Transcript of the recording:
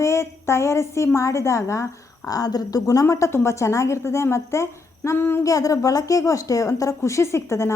ತಯಾರಿಸಿ ಮಾಡಿದಾಗ ಅದರದ್ದು ಗುಣಮಟ್ಟ ತುಂಬ ಚೆನ್ನಾಗಿರ್ತದೆ ಮತ್ತು ನಮಗೆ ಅದರ ಬಳಕೆಗೂ ಅಷ್ಟೇ ಒಂಥರ ಖುಷಿ ಸಿಗ್ತದೆ.